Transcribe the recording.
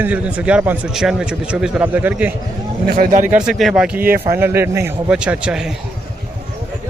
0311 596 24 24 पर राब्ता करके अपनी ख़रीदारी कर सकते हैं। बाकी ये फाइनल रेट नहीं हो, बच्चा अच्छा है।